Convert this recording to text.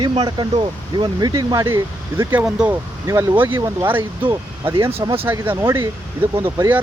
Team ಮಾಡ್ಕೊಂಡು ನೀವೊಂದು meeting ಮಾಡಿ, ಇದಕ್ಕೆ ಒಂದು ನೀವು ಅಲ್ಲಿ ಹೋಗಿ ಒಂದು ವಾರ ಇದ್ದು ಅದೇನು ಸಮಸ್ಯೆ ಆಗಿದೆ ನೋಡಿ, ಇದಕ್ಕೊಂದು ಪರಿಹಾರ.